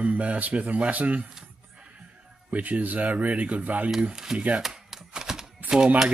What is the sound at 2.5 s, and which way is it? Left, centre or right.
Speech, right.